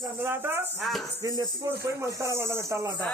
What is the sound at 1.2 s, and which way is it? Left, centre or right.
Speech, right.